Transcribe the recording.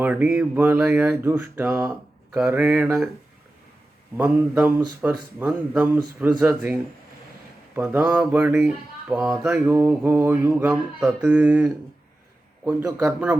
மணிவலயஜுஷ்டா கரேண மந்தம் ஸ்பிருசசி பதாவணி பாதயோகோ யுகம் தத்து. கொஞ்சம் கற்பனை.